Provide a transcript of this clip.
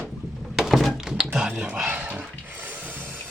Да, лево.